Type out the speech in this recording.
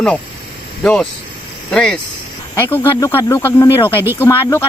Uno, dos, tres. Ay kung hadlok-hadlok kag numero kay di ko mahadlok.